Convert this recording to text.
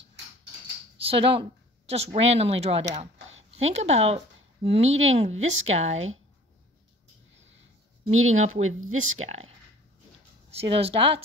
So don't just randomly draw down. Think about meeting this guy, meeting up with this guy. See those dots?